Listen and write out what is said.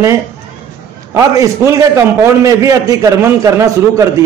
ने अब स्कूल के कंपाउंड में भी अतिक्रमण करना शुरू कर दिया।